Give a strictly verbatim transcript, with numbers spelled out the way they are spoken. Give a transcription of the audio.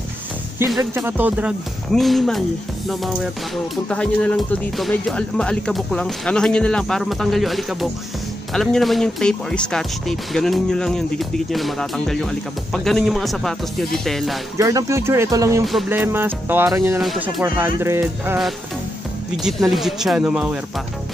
Heel drag tsaka toe drag, minimal, no, mga werpa. So puntahan nyo na lang to dito. Medyo al- maalikabok lang. Anuhan nyo na lang para matanggal yung alikabok. Alam nyo naman yung tape or scotch tape. Ganunin nyo lang yun, dikit-dikit nyo na matatanggal yung alikabok. Pag ganun yung mga sapatos nyo, di tela. Jordan Future, ito lang yung problema. Tawaran nyo na lang to sa four hundred at legit na legit siya, no, mga werpa.